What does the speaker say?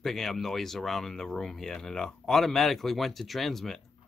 Picking up noise around in the room here, and it automatically went to transmit.